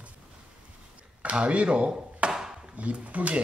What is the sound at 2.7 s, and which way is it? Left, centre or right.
Speech, right.